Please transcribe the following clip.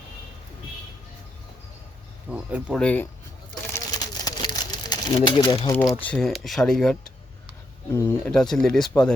তো এরপরে আপনাদেরকে দেখাবো হচ্ছে সারিঘাট। এটা হচ্ছে লেডিস পাদানি।